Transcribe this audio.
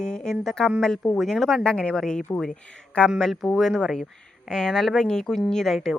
എന്താ കമ്മൽ പൂവ്, ഞങ്ങൾ പണ്ട് അങ്ങനെ പറയും ഈ പൂവിന്, കമ്മൽ പൂവ് എന്ന് പറയും. നല്ല ഭംഗി കുഞ്ഞിതായിട്ട്.